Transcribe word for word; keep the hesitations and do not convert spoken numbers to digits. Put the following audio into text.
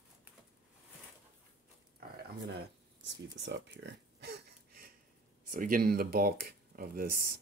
All right, I'm gonna speed this up here. So we get into the bulk of this.